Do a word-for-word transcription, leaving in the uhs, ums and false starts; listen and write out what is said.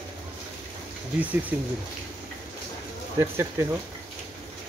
B six engine देख सकते हो।